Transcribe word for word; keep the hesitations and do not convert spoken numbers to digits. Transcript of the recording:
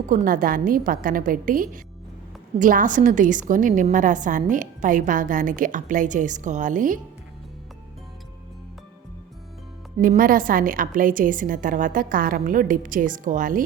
కున్న దాన్ని పక్కన పెట్టి గ్లాసును తీసుకొని నిమ్మరసాన్ని పై భాగానికి అప్లై చేసుకోవాలి. నిమ్మరసాన్ని అప్లై చేసిన తర్వాత కారంలో డిప్ చేసుకోవాలి.